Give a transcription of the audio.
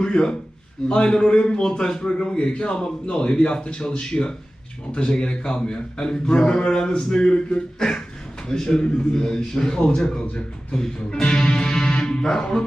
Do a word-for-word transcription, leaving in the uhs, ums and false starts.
Duruyor. Aynen oraya bir montaj programı gerekiyor ama ne oluyor? Bir hafta çalışıyor. Hiç montaja gerek kalmıyor. Hani bir program Ya. öğrenmesine gerek yok. Başarırız ya inşallah. Olacak olacak. Tabii ki olacak. Ben onu.